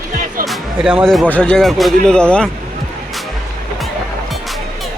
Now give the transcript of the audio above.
এটা আমাদের বসার জায়গা করে দিল দাদা।